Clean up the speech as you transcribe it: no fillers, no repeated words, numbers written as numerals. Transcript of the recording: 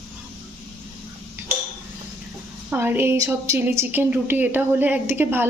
আর এই সব chilli chicken রুটি এটা হলে একদিকে ভালো।